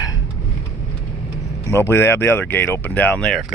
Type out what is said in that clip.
Hopefully they have the other gate open down there. If